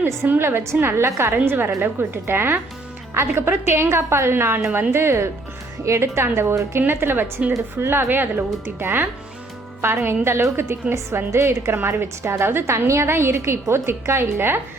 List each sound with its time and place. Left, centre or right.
0.3 s a woman's voice: right
11.7 s a woman's voice: right